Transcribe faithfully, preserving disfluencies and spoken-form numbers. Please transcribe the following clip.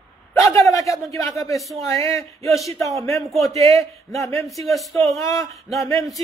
Lò gade pakèt moun ki pa kanpe sou anyen, yo chita an menm kote, nan menm ti restoran, nan menm ti.